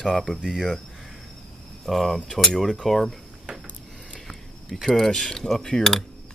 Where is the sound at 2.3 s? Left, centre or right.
Centre.